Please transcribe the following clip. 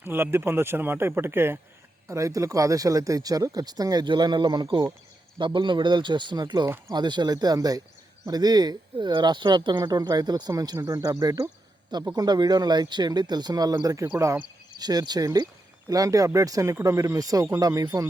లబ్ధి పొందొచ్చు అనమాట. ఇప్పటికే రైతులకు ఆదేశాలు అయితే ఇచ్చారు. ఖచ్చితంగా ఈ జూలై నెలలో మనకు డబ్బులను విడుదల చేస్తున్నట్లు ఆదేశాలు అయితే అందాయి. మరి ఇది రాష్ట్ర వ్యాప్తంగా ఉన్నటువంటి రైతులకు సంబంధించినటువంటి అప్డేటు. తప్పకుండా వీడియోను లైక్ చేయండి, తెలిసిన వాళ్ళందరికీ కూడా షేర్ చేయండి. ఇలాంటి అప్డేట్స్ అన్ని కూడా మీరు మిస్ అవ్వకుండా మీ ఫోన్.